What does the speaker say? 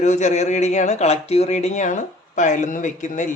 ഒരു ചെറിയ റീഡിംഗ് ആണ്, കളക്റ്റീവ് റീഡിംഗ് ആണ്. പയലൊന്നും വെക്കുന്നില്ല.